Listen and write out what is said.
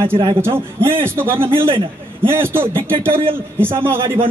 बाँचिरहेको छौँ। यहाँ यस्तो गर्न मिल्दैन, यहाँ यस्तो डिक्टेटोरियल हिसाबमा अगाडि बढ्न।